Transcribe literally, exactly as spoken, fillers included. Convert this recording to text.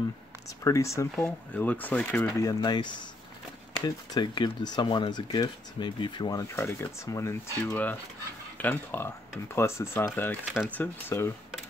It's pretty simple. It looks like it would be a nice kit to give to someone as a gift, maybe if you want to try to get someone into uh, Gunpla. And plus it's not that expensive, so.